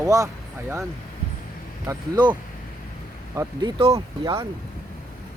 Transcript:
Ayan. Tatlo. At dito, yan.